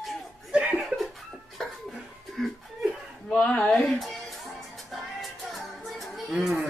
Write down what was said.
Why?